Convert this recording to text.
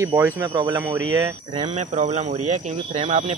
Voice में problem हो रही है, फ्रेम में प्रॉब्लम हो रही है, क्योंकि फ्रेम आपने।